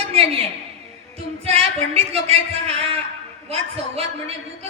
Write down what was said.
ज्ञानी आहे. तुमचा पंडित लोकांचा हा वाद संवाद म्हणे मूक.